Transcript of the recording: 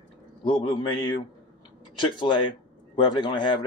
Little Blue Menu, Chick-fil-A, wherever they're going to have it.